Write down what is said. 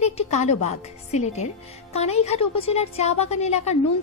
একটি কালো বাঘ সিলেটের কানাইঘাট উপজেলার চা বাগান এলাকার নুন।